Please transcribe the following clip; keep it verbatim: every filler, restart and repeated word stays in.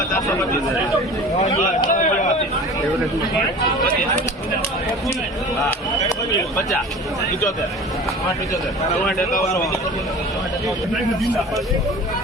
ચારસો પચીસ, પચીસ, હા, પચાસ, પિચોતેર, આઠ પિચોતેર, ચોસઠ, એકાવન.